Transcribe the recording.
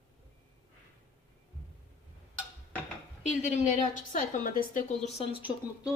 Bildirimleri açıp sayfama destek olursanız çok mutlu